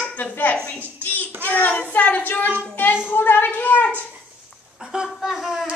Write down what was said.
The vet reached deep down inside of George and pulled out a cat.